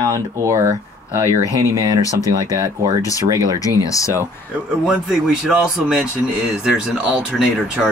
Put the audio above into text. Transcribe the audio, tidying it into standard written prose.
or you're a handyman or something like that, or just a regular genius. So one thing we should also mention is there's an alternator charger.